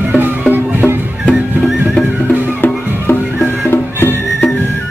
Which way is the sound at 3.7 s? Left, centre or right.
Left.